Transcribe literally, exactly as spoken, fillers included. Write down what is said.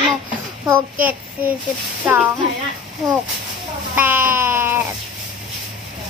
หกเจ็ดสี่สิบสอง หก แปด